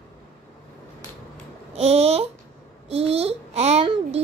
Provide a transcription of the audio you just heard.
AEMD.